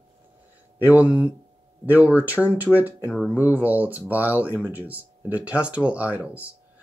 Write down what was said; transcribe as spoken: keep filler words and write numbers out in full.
They will, they will return to it and remove all its vile images and detestable idols.